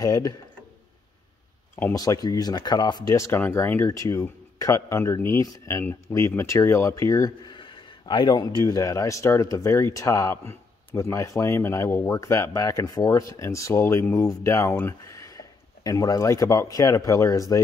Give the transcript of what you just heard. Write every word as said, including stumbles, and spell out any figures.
Head, almost like you're using a cutoff disc on a grinder to cut underneath and leave material up here. I don't do that. I start at the very top with my flame and I will work that back and forth and slowly move down. And what I like about Caterpillar is they